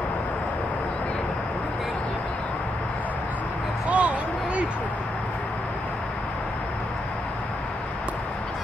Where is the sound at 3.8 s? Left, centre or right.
Right.